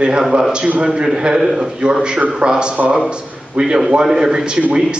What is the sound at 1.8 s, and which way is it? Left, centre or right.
A man's voice, right.